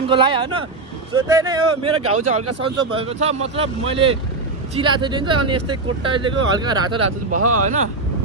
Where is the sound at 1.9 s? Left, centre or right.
Right.